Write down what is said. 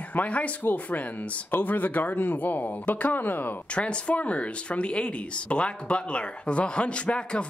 My high school friends, Over the Garden Wall, Baccano, Transformers from the 80s, Black Butler, The Hunchback of